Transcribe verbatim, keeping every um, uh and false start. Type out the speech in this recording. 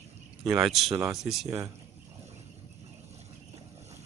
你来迟了，谢谢。